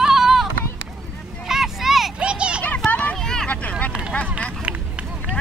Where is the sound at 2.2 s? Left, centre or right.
Centre.